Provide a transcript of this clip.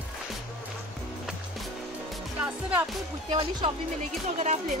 रास्ते में आपको भुट्टे वाली शॉप भी मिलेगी, तो अगर आप लेना।